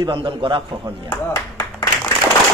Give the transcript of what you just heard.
বান্ধন গৰাখহনীয়া।